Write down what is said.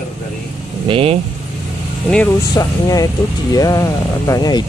Ini rusaknya itu dia katanya.